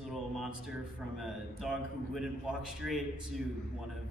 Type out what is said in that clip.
Little monster from a dog who wouldn't walk straight to one of